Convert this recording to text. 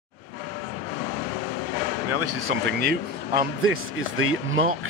Now this is something new. This is the Mark